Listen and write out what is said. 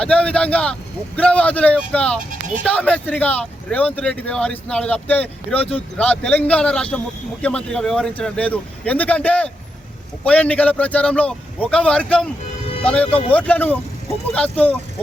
అదేవిధంగా ఉగ్రవాదుల యొక్క ముఠామేస్త్రిగా రేవంత్ రెడ్డి వ్యవహరిస్తున్నాడు తప్పితే ఈరోజు తెలంగాణ రాష్ట్ర ముఖ్యమంత్రిగా వ్యవహరించడం లేదు. ఎందుకంటే ఉప ఎన్నికల ప్రచారంలో ఒక వర్గం తన యొక్క ఓట్లను కొమ్ము కాస్తూ